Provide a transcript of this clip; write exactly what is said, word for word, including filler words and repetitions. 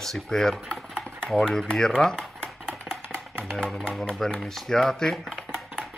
Per olio e birra, almeno rimangono belli mischiati.